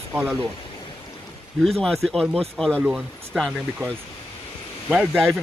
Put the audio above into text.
All alone. The reason why I say almost all alone standing, because while diving